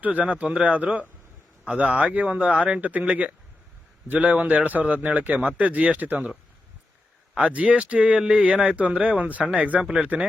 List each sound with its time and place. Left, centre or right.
0.0 s speech: right
7.5 s speech: right